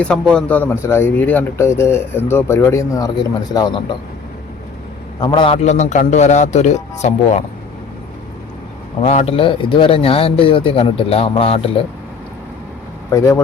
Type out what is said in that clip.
ഈ സംഭവം എന്താണെന്ന് മനസ്സിലായി? ഈ വീഡിയോ കണ്ടിട്ട് ഇത് എന്തോ പരിപാടിയെന്ന് ആർക്കെങ്കിലും മനസ്സിലാവുന്നുണ്ടോ? നമ്മുടെ നാട്ടിലൊന്നും കണ്ടുവരാത്തൊരു സംഭവമാണ്. നമ്മുടെ നാട്ടിൽ ഇതുവരെ ഞാൻ എന്റെ ജീവിതത്തിൽ കണ്ടിട്ടില്ല നമ്മുടെ നാട്ടിൽ. അപ്പോൾ ഇതേപോലെ.